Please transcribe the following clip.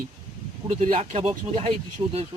कुठंतरी अख्ख्या बॉक्समध्ये आहे ती शोध.